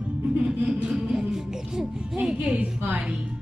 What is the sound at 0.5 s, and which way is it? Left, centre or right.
Speech, centre.